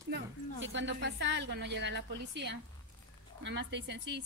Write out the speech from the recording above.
No. Si cuando pasa algo no llega la policía, nada más te dicen sí,